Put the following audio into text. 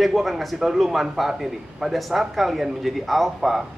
Gue akan ngasih tahu dulu manfaatnya nih. Pada saat kalian menjadi alpha,